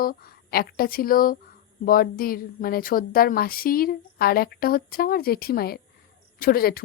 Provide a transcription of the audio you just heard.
একটা ছিল বড়দির মানে ছোদ্দার মাসির, আর একটা হচ্ছে আমার জেঠিমায়ের, ছোটো জেঠু।